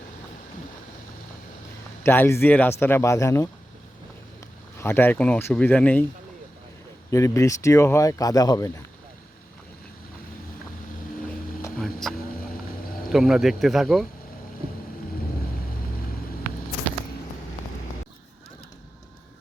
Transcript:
Tiles দিয়ে রাস্তাটা বাঁধানো, হাঁটায় কোনো অসুবিধা নেই। যদি বৃষ্টিও হয় কাদা হবে না। আচ্ছা, তোমরা দেখতে থাকো।